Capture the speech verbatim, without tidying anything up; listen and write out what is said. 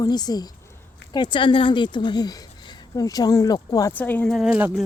Lunes eh. Kahit saan na lang dito may siyang lokwat. Ayan, nalalaglag.